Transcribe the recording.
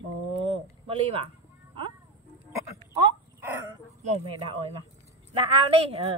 មកលីមកអូមកមេដាក់អុយមកដាក់អោនេះ។